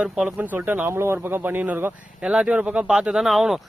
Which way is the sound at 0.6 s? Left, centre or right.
Right.